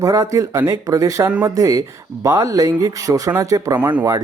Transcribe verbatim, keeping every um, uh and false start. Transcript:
जगभरातील अनेक प्रदेशांमध्ये बाल लैंगिक शोषणाचे प्रमाण वाढले.